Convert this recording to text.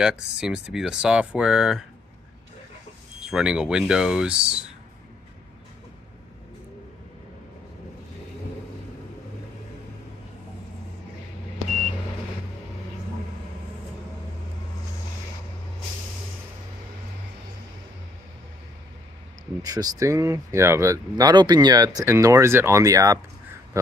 X seems to be the software. It's running a Windows. Interesting. Yeah, but not open yet, and nor is it on the app.